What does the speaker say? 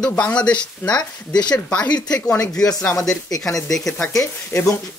বাংলাদেশ না, দেশের বাহির থেকে অনেক ভিউয়ার্সরা আমাদের এখানে দেখে থাকে এবং।